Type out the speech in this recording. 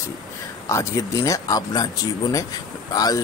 আজকের দিনে আপনার জীবনে আজ।